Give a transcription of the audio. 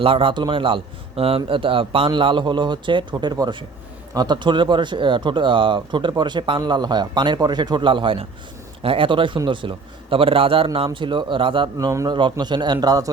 রাতুল মানে লাল। পান লাল হলো হচ্ছে ঠোঁটের পরশে, অর্থাৎ ঠোঁটের পরশে, ঠোঁটের পরশে পান লাল হয়, পানের পরশে ঠোঁট লাল হয় না, এতটাই সুন্দর ছিল। তারপরে রাজার নাম ছিল, রাজার নাম রত্নসেন। অ্যান্ড রাজা।